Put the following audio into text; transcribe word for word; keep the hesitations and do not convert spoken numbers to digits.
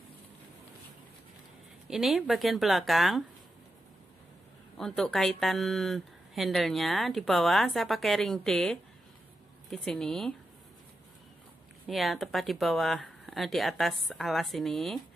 Ini bagian belakang untuk kaitan handlenya. Di bawah saya pakai ring D di sini. Ya, tepat di bawah, di atas alas ini.